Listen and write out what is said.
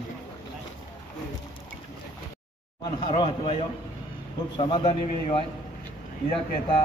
मन હારો હચવાયો, ખૂબ સમાધાની વી હોય. યા કહેતા.